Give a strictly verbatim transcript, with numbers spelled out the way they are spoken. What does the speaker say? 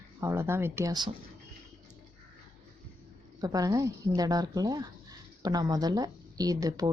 அவ்வளோதான் வித்தியாசம். இப்போ பாருங்கள், இந்த இடம் இருக்குல்ல, இப்போ நான் முதல்ல இது போட்டு.